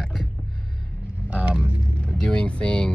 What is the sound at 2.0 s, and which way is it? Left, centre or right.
Speech, left.